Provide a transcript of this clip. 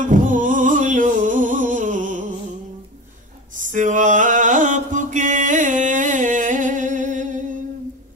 भूलूं सिवा आपके।